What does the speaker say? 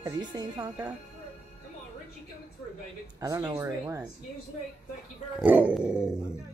Have you seen Tonka? Come on, Richie, coming through, baby. I don't know where he went. Excuse me. Thank you very much.